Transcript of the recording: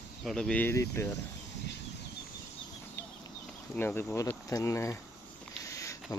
അവിടെ വേലിയിട്ട് കയറാം. പിന്നെ അതുപോലെ തന്നെ.